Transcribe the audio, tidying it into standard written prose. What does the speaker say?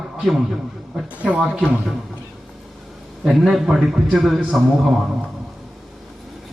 വാക്യമുണ്ട്, ഒറ്റ വാക്യമുണ്ട്: എന്നെ പഠിപ്പിച്ചത് സമൂഹമാണ്.